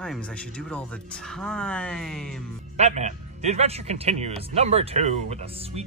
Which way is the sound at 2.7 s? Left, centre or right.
Right.